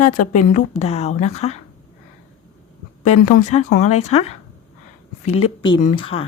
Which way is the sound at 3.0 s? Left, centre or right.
Left.